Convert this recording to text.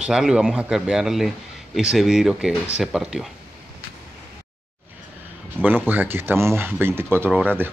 Usarlo y vamos a cambiarle ese vidrio que se partió. Bueno, pues aquí estamos 24 horas después.